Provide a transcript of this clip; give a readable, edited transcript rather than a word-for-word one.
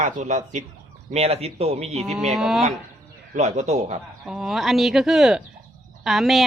สุดละ10แม่ละ10โตมี20แม่ก็ประมาณ100กว่าโตครับ อ๋อ อันนี้ก็คือ แม่